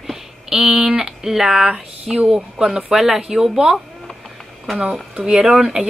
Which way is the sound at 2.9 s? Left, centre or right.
Centre.